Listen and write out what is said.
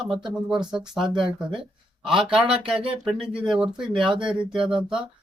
ಮತ್ತೆ ಮುಂದುವರ್ಸಕ್ಕೆ ಸಾಧ್ಯ ಆಗ್ತದೆ. ಆ ಕಾರಣಕ್ಕಾಗಿ ಪೆಂಡಿಂಗ್ ಇದೆ ಹೊರತು ಇನ್ನು ಯಾವುದೇ ರೀತಿಯಾದಂಥ.